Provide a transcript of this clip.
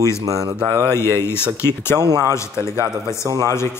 Mano. Aí é isso aqui, que é um lounge, tá ligado? Vai ser um lounge aqui.